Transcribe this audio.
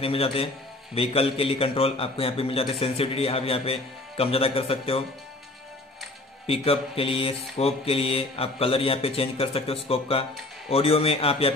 मिल जाते हैं। व्हीकल के लिए कंट्रोल आपको यहाँ पे मिल जाते हैं। सेंसिटिविटी आप यहाँ पे कम ज़्यादा कर सकते हो। पिकअप के लिए, स्कोप के लिए आप कलर यहाँ पे चेंज कर सकते हो स्कोप का। ऑडियो में आप यहाँ